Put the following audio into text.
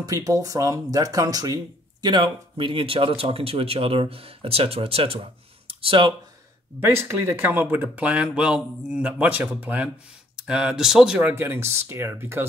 People from that country, you know, meeting each other, talking to each other, etc., etc. So basically they come up with a plan. Well, not much of a plan. The soldiers are getting scared because